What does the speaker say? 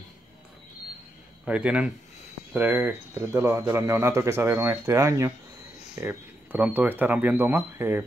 Ahí tienen tres de los neonatos que salieron este año. Pronto estarán viendo más.